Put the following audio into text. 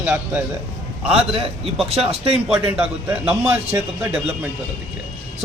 ಆಗ್ತಾ ಇದೆ. ಆದರೆ ಈ ಪಕ್ಷ ಅಷ್ಟೇ ಇಂಪಾರ್ಟೆಂಟ್ ಆಗುತ್ತೆ ನಮ್ಮ ಕ್ಷೇತ್ರದ ಡೆವಲಪ್ಮೆಂಟ್ ತರೋದಕ್ಕೆ. ಸೊ.